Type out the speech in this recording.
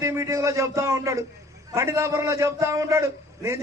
Meeting లో చెప్తా ఉంటాడు, పండితాపురంలో చెప్తా ఉంటాడు. నేను.